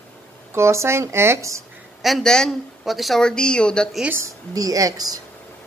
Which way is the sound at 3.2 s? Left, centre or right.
Centre.